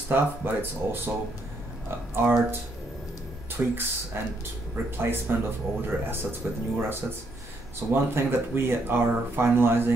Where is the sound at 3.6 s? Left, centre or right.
Right.